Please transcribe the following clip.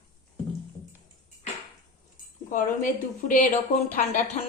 গরমে দুপুরে এরকম ঠান্ডা ঠান্ডা।